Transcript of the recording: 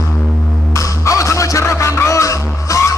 Vamos a noche rock and roll.